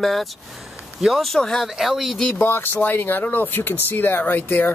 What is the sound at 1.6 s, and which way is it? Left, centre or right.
Speech, centre.